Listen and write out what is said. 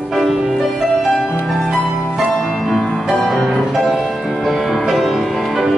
(no speech)